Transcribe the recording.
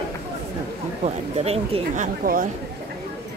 So people are drinking alcohol.